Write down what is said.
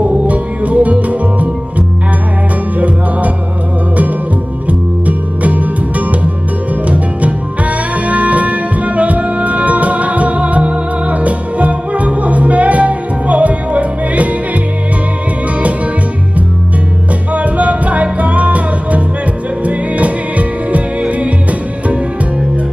Of you, Angela. Angela, the world was made for you and me. A love like ours was meant to be.